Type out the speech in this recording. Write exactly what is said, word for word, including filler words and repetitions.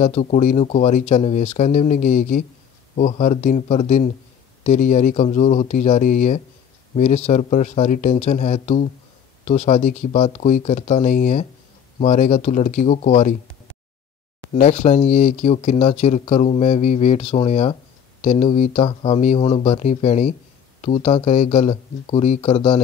तू कुड़ी नूं कुंवारी चन्न वे। इसका हिंदी मीनिंग ये है कि वो हर दिन पर दिन तेरी यारी कमज़ोर होती जा रही है, मेरे सर पर सारी टेंशन है, तू तो शादी की बात कोई करता नहीं है, मारेगा तू लड़की को कुंवारी। नेक्स्ट लाइन ये है कि वो किन्ना चिर करूँ मैं भी वेट सोहणिया, तैनू भी तां हामी हुण भरनी पैनी, तू तां करे गल पूरी करदा।